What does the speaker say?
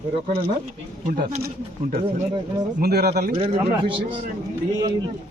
మీరు ఒక్కలేనా? ఉంటారు, ఉంటారు. ముందుకు రా తల్లి. Beneficiaries?